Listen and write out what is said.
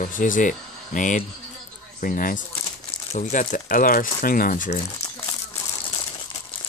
Here's it made. Pretty nice. So we got the LR string launcher.